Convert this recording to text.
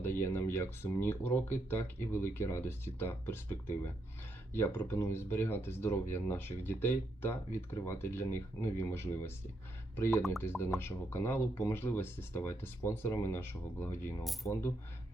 Дає нам як сумні уроки, так і великі радості та перспективи. Я пропоную зберігати здоров'я наших дітей та відкривати для них нові можливості. Приєднуйтесь до нашого каналу, по можливості ставайте спонсорами нашого благодійного фонду.